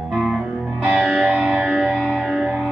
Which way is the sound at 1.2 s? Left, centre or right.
Centre.